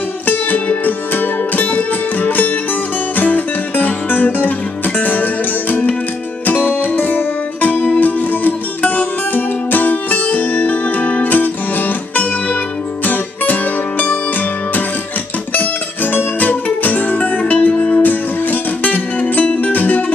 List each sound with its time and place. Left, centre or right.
0.3 s music: left
15.5 s music: left